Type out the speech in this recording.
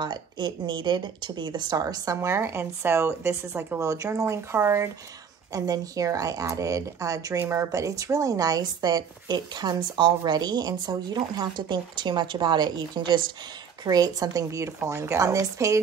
It needed to be the star somewhere. And so this is like a little journaling card. And then here I added Dreamer, but it's really nice that it comes already. And so you don't have to think too much about it. You can just create something beautiful and go. On this page,